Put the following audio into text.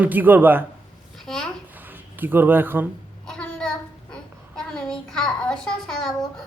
কি করবা? হ্যাঁ। কি করবা এখন? এখন আমি শসা খাবো।